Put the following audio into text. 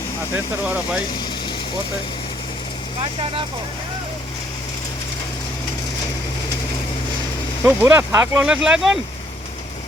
આ થ્રેસર વાળા ભાઈ પોતે. કાંટા નાખો. શું ભૂરા, થાકલો નથી લાગ્યો ને?